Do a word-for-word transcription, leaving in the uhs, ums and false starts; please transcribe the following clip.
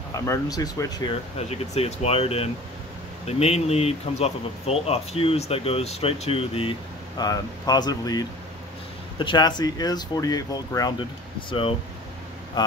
Emergency switch here. As you can see, it's wired in. The main lead comes off of a, volt, a fuse that goes straight to the uh, positive lead. The chassis is forty-eight volt grounded, so